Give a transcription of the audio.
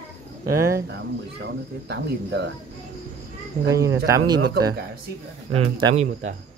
Đấy. 8, 16 nó thế 8.000 tờ. Coi như là 8.000 một tờ. Cả ship nữa. Ừ, 8.000 một tờ.